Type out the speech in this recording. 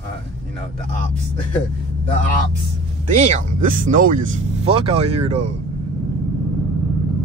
You know, the ops. The ops. Damn, this snowy as fuck out here though.